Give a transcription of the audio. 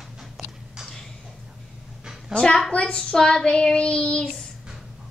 Oh. Chocolate strawberries.